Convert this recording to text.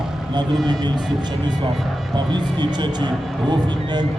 Na drugim miejscu Przemysław Pawlicki, trzeci Woffinden.